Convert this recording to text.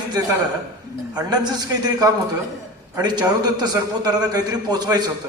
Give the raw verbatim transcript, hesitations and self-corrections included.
देताना अण्णांचंच काहीतरी काम होतं आणि चारुदत्त सरपोतदारांना काहीतरी पोचवायचं होतं.